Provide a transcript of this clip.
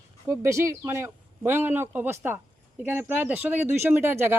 খুব বেশি মানে ভয়ানক অবস্থা। এখানে প্রায় 150 থেকে 200 মিটার জায়গা।